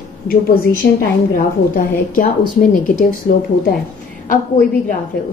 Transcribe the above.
जो position time graph होता है क्या उसमें नेगेटिव स्लोप होता है? अब कोई भी ग्राफ है।